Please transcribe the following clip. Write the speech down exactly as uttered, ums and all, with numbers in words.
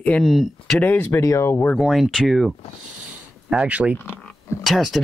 In today's video, we're going to actually test it.